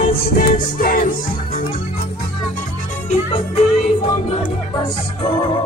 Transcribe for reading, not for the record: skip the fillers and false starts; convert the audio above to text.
Dance, dance, dance. Ipagdiwang ang Pasko.